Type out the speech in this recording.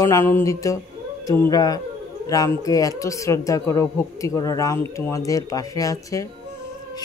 আনন্দিত। তোমরা রামকে এত শ্রদ্ধা করো, ভক্তি করো, রাম তোমাদের পাশে আছে।